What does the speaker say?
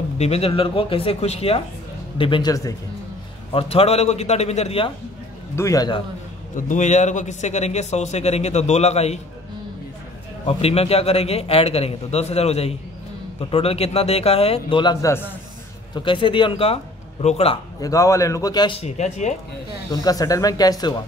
Debenture holder को कैसे खुश किया? डिबेंचर्स देके। और थर्ड वाले को कितना डिबेंचर दिया? 2000। तो 2000 को किससे करेंगे? 100 से करेंगे तो 2 लाख आई। और प्रीमियम क्या करेंगे? ऐड करेंगे तो 10,000 हो जाएगी। तो टोटल कितना देखा है? 2,10,000। तो कैसे दिया उनका? रोकड़ा। ये गाँव वाले उनको कैश चाहिए, क्या चाहिए? तो उनका सेटलमेंट कैश से हुआ।